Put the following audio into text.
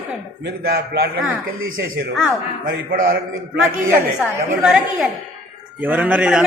మీకు ప్లాట్ల మీదకి తీసేసారు. మరి ఇప్పటి వరకు మీకు ప్లాట్ మాకు ఇయ్యాలి సార్, ఇది వరకు ఇయ్యాలి. ఎవరన్నారు ఇది?